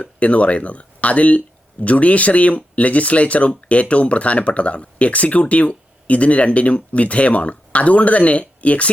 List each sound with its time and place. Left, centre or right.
0.0 s speech: left